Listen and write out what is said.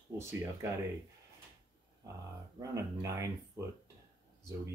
We'll see. I've got a around a 9-foot Zodiac.